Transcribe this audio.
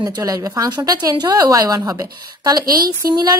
চলে আসবে, ফাংশনটা চেঞ্জ হয়ে ওয়াই ওয়ান হবে। তাহলে এই সিমিলার।